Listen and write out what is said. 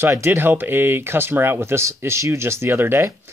So I did help a customer out with this issue just the other day.